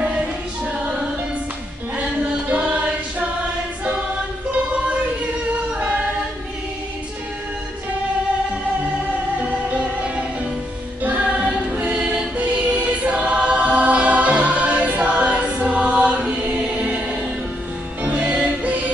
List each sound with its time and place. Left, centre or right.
2.5 s choir: right
4.5 s a sound: centre
9.4 s music: centre